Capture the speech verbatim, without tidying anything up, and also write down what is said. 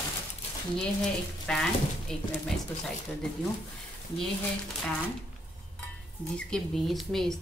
ये है एक पैन, एक मिनट मैं इसको साइड कर देती हूँ। ये है एक पैन जिसके बेस में इस।